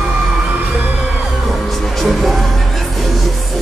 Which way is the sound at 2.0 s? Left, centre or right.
Centre.